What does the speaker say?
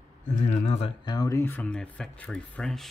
And then another Aldi from their Factory Fresh.